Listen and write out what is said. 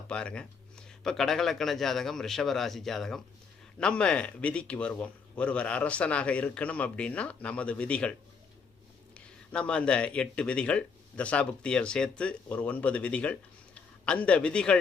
பாருங்கள். இப்போ கடகலக்கண ஜாதகம், ரிஷபராசி ஜாதகம், நம்ம விதிக்கு வருவோம். ஒருவர் அரசனாக இருக்கணும் அப்படின்னா நமது விதிகள், நம்ம அந்த 8 விதிகள், தசாபுக்தியை சேர்த்து ஒரு 9 விதிகள். அந்த விதிகள்.